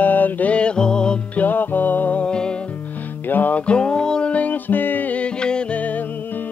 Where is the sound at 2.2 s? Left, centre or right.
Centre.